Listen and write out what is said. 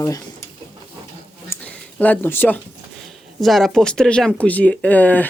Ладно, все. Зараз пострижем козі.